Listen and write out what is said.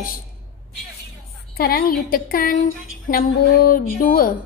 Sekarang you tekan nombor 2.